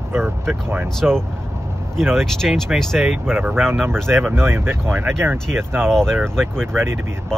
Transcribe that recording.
or Bitcoin. So, you know, the exchange may say, whatever, round numbers, they have 1 million Bitcoin. I guarantee it's not all there liquid, ready to be bought.